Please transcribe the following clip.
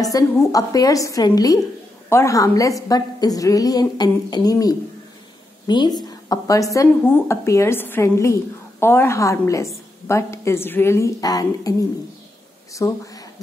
Person who appears friendly or harmless but is really an enemy. Means a person who appears friendly or harmless but is really an enemy. So